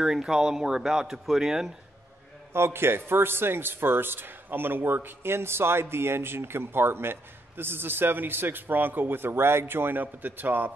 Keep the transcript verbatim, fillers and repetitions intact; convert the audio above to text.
Steering column we're about to put in. Okay, first things first, I'm gonna work inside the engine compartment. This is a seventy-six Bronco with a rag joint up at the top.